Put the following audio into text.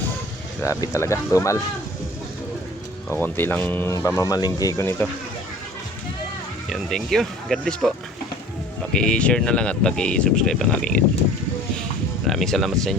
Grabe talaga, tumal. O konti lang pamamalingki ko nito. Yan, thank you. God bless po. Paki-share na lang at paki-subscribe ang aking YouTube. Maraming salamat sa inyo.